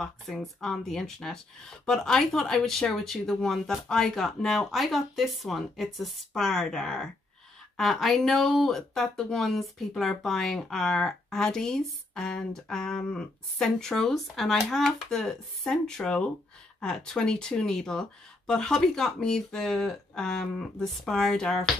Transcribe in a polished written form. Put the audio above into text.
Unboxings on the internet, but I thought I would share with you the one that I got. Now, I got this one. It's a Spardar. I know that the ones people are buying are Addies and Centros, and I have the Centro 22 needle, but hubby got me the Spardar.